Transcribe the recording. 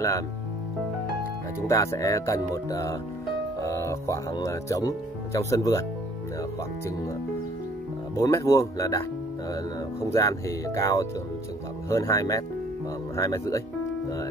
Là chúng ta sẽ cần một khoảng trống trong sân vườn khoảng chừng 4 mét vuông là đạt. Không gian thì cao chừng khoảng hơn 2 mét, khoảng 2,5 mét.